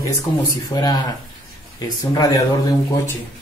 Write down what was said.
Es como si fuera un radiador de un coche.